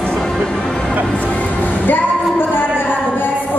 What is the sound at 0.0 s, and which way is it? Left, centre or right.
Music, centre.